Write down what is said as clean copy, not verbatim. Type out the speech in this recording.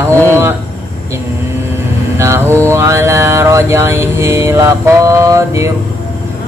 Innahu ala raj'ihi laqadir.